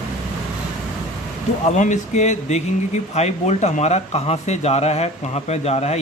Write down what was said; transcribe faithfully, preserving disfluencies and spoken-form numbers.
तो अब हम इसके देखेंगे कि फाइव वोल्ट हमारा कहाँ से जा रहा है, कहाँ पे जा रहा है।